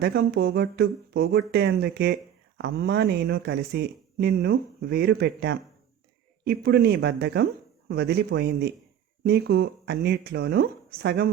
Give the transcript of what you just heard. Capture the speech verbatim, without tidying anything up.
బద్ధకం పోగొట్టు పోగొట్టేందుకే అమ్మా నేను కలిసి నిన్ను వేరు పెట్టాం. ఇప్పుడు నీ బద్ధకం వదిలిపోయింది. నీకు అన్నిట్లోనూ సగం.